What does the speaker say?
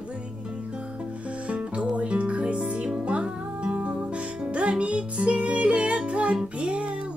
Только зима да метель это.